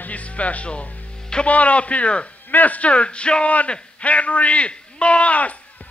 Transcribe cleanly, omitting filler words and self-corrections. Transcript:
He's special. Come on up here, Mr. John Henry Moss.